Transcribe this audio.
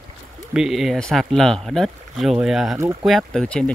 Bị sạt lở đất rồi lũ quét từ trên đỉnh.